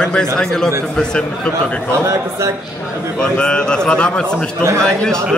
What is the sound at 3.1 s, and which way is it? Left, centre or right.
Speech, centre.